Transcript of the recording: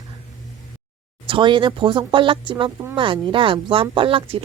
저희는 보성 뻘락지만 뿐만 아니라 무안 뻘락지도.